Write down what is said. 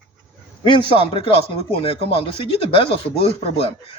Він сам прекрасно виконує команду сидіти без особливих проблем.